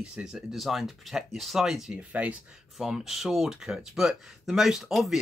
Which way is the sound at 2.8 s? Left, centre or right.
Centre.